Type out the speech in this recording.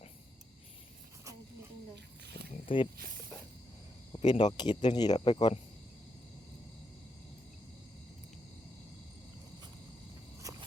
เฮ็ด เป็นดอกกรีดจั่งซี้ล่ะไปก่อน